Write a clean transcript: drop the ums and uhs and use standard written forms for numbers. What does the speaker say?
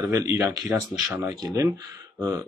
Իրանք իրանց նշանակել են։